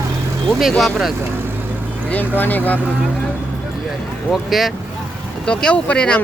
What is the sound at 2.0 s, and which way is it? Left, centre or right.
Speech, left.